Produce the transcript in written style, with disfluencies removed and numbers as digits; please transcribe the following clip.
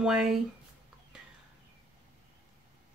Way.